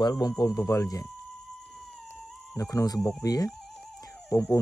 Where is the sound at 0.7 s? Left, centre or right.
Left.